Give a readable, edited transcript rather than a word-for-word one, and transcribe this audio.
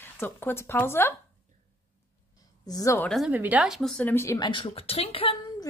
So, kurze Pause. So, da sind wir wieder. Ich musste nämlich eben einen Schluck trinken.